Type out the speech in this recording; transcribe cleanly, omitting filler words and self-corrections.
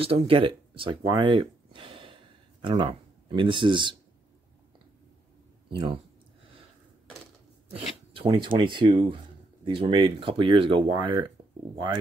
Just don't get it. It's like, why? I don't know. I mean, this is, you know, 2022. These were made a couple years ago. Why